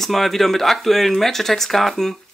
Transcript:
Diesmal wieder mit aktuellen Match Attax Karten.